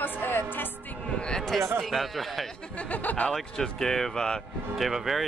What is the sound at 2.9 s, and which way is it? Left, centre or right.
Speech, left.